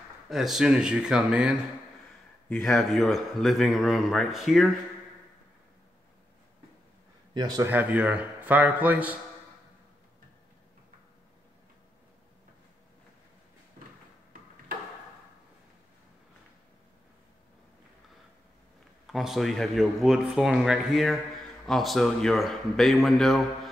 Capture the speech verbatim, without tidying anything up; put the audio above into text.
As soon as you come in, you have your living room right here. You also have your fireplace. Also, you have your wood flooring right here. Also, your bay window.